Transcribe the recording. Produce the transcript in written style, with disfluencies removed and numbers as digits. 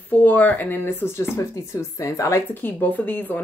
4, and then this was just 52 cents. I like to keep both of these on